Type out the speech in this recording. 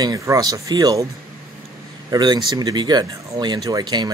Across a field, everything seemed to be good, only until I came